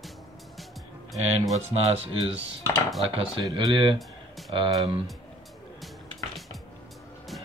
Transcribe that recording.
And what's nice is, like I said earlier,